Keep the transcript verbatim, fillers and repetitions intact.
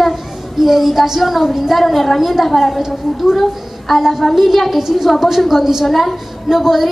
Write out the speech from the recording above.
Y dedicación nos brindaron herramientas para nuestro futuro, a las familias que sin su apoyo incondicional no podrían.